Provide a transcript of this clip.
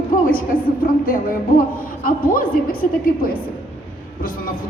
Футболочка з фронтелою, або з'явився такий песик. Просто на.